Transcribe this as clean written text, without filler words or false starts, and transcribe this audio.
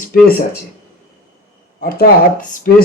Space আছে, অর্থাৎ space.